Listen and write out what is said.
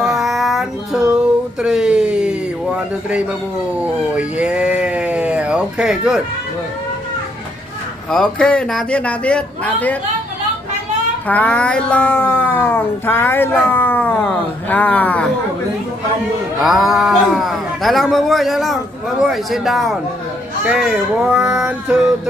One, two, three. One, two, three, babu. Yeah. Okay, good. Okay, ណាទៀតណាទៀតណាទៀតថៃឡងថៃឡងអាអាថៃឡងមើលមួយថៃឡងមើលមួយ sit down. Okay, one, two.